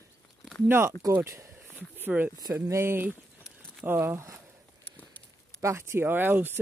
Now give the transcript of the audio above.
Not good for me or Batty or Elsa.